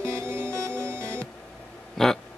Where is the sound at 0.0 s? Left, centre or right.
Right.